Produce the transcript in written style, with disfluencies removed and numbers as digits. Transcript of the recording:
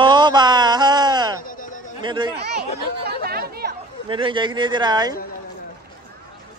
អូបាទមានរឿងនិយាយគ្នាទៀតហើយ។